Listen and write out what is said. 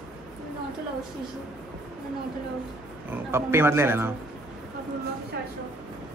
You're not allowed, Shishu. You're not allowed. पप्पी मत ले लेना। आप मम्मा के साथ।